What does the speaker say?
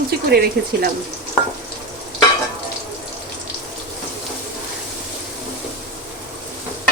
কুচি করে রেখেছিলাম।